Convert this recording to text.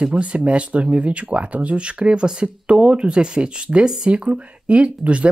Segundo semestre de 2024, onde eu descrevo assim todos os efeitos desse ciclo e dos